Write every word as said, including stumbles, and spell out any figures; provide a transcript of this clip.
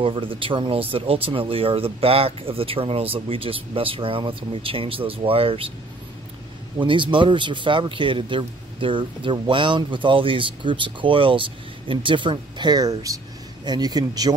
Over to the terminals that ultimately are the back of the terminals that we just messed around with when we changed those wires. When these motors are fabricated, they're, they're, they're wound with all these groups of coils in different pairs, and you can join.